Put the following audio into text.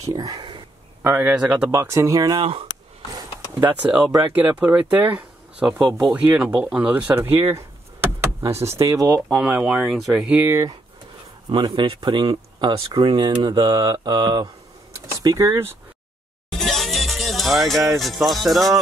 Here. All right guys, I got the box in here now. That's the L bracket I put right there. So I'll put a bolt here and a bolt on the other side of here. Nice and stable. All my wiring's right here. I'm gonna finish putting screwing in the speakers. All right guys, it's all set up.